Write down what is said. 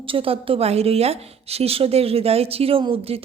তত্ত্ব বাহির হইয়া শিষ্যদের হৃদয়ে চিরমুদ্রিত।